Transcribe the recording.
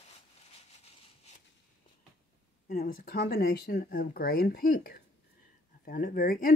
And it was a combination of gray and pink. I found it very